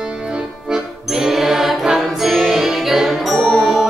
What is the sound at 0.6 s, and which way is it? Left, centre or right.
Music, centre.